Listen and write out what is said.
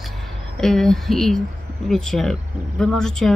I wiecie, wy możecie